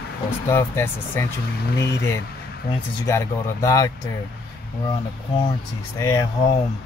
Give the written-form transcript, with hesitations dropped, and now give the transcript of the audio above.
Or stuff that's essentially needed. For instance, you got to go to the doctor. We're on the quarantine. Stay at home.